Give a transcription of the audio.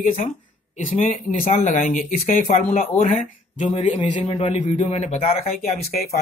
से हम इसमें निशान लगाएंगे। इसका एक फार्मूला और है जो मेरी मेजरमेंट वाली वीडियो मैंने बता रखा है कि आप इसका एक।